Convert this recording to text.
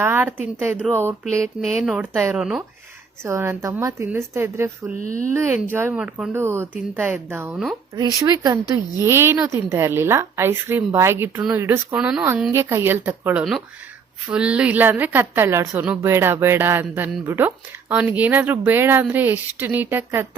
ಯಾರು ತಿಂತಾ ಇದ್ರು ಅವ್ರ ಪ್ಲೇಟ್ನೇ ನೋಡ್ತಾ ಇರೋನು. ಸೊ ನನ್ನ ತಮ್ಮ ತಿನ್ನಿಸ್ತಾ ಇದ್ರೆ ಫುಲ್ಲು ಎಂಜಾಯ್ ಮಾಡಿಕೊಂಡು ತಿಂತಾ ಇದ್ದ ಅವನು. ರಿಶ್ವಿಕ್ ಅಂತೂ ಏನೂ ತಿಂತಾ ಇರಲಿಲ್ಲ. ಐಸ್ ಕ್ರೀಮ್ ಬಾಯ್ಗಿಟ್ರು ಹಿಡಿಸ್ಕೊಳೋನು, ಹಂಗೆ ಕೈಯಲ್ಲಿ ತಕ್ಕೊಳ್ಳೋನು ಫುಲ್ಲು. ಇಲ್ಲಾಂದರೆ ಕತ್ತಳ್ಳಾಡ್ಸೋನು, ಬೇಡ ಬೇಡ ಅಂತ ಅಂದ್ಬಿಟ್ಟು. ಅವನಿಗೇನಾದರೂ ಬೇಡ ಅಂದರೆ ಎಷ್ಟು ನೀಟಾಗಿ ಕತ್ತ.